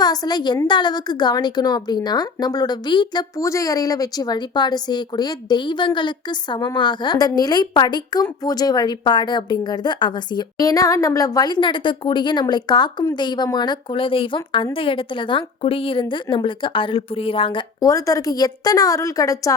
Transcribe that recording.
வாசலை எந்த அளவுக்கு கவனிக்கணும் அப்படின்னா, நம்மளோட வீட்டில் பூஜை அறையில வச்சு வழிபாடு செய்யக்கூடிய தெய்வங்களுக்கு சமமாக அந்த நிலை படிக்கும் பூஜை வழிபாடு அப்படிங்கிறது அவசியம். ஏன்னா நம்மளை வழி நடத்தக்கூடிய, நம்மளை காக்கும் தெய்வமான குலதெய்வம் அந்த இடத்துல தான் குடியிருந்து நம்மளுக்கு அருள் புரியுறாங்க. ஒருத்தருக்கு எத்தனை அருள் கிடைச்சா